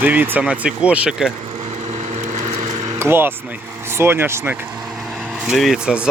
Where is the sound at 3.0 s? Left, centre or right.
Right.